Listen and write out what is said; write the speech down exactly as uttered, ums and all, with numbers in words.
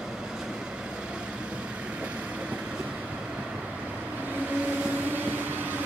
(no speech)